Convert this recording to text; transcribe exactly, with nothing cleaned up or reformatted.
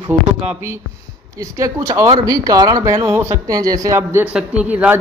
Photo copy. इसके कुछ और भी कारण बहनों हो सकते हैं, जैसे आप देख सकती हैं कि राज्य।